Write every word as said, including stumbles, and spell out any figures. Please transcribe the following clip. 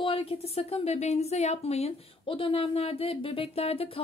Bu hareketi sakın bebeğinize yapmayın. O dönemlerde bebeklerde